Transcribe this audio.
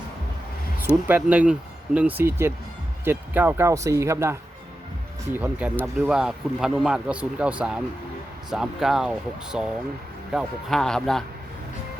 0811477994 ครับนะ ที่ขอนแก่นนะครับหรือว่าคุณพานุมาตรก็ 0933962965 ครับนะ